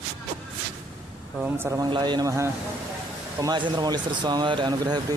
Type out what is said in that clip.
ఓం సర్వమంగళాయ నమః. ఉమాచంద్రమౌళీశ్వర స్వామివారి అనుగ్రహ.